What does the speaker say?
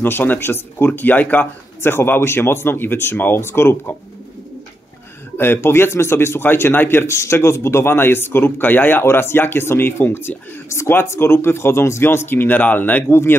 Znoszone przez kurki jajka cechowały się mocną i wytrzymałą skorupką. Powiedzmy sobie, słuchajcie, najpierw z czego zbudowana jest skorupka jaja oraz jakie są jej funkcje. W skład skorupy wchodzą związki mineralne, głównie